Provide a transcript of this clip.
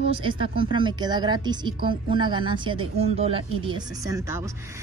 Esta compra me queda gratis y con una ganancia de $1.10.